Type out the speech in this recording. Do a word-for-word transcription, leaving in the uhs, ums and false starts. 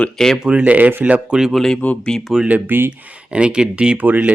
এ পৰিলে এ fill up কৰিব লাগিব, বি পৰিলে বি, এনেকৈ ডি পৰিলে।